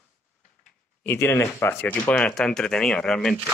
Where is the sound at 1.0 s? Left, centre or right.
Left.